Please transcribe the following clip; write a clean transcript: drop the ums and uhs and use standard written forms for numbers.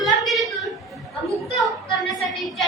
गुलामगिरीतून मुक्त करण्यासाठी.